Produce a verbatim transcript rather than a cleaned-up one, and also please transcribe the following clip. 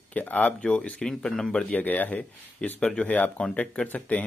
कि आप जो स्क्रीन पर नंबर दिया गया है इस पर जो है आप कांटेक्ट कर सकते हैं।